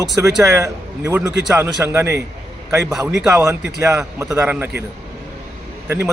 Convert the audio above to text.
लोकसभेच्या निवडणुकीच्या अनुषंगाने काही भावनिक आवाहन तिथल्या मतदारांना केलं. त्यांनी.